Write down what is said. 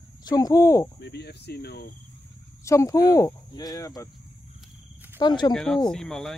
ชมพู่ Maybe FC know. ชมพู่ Yeah, but ต้นชมพู่ I cannot see.